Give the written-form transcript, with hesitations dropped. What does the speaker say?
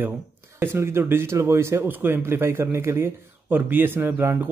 हूँ। बीएसएनएल की जो डिजिटल वॉइस है उसको एम्पलीफाई करने के लिए और बीएसएनएल ब्रांड को।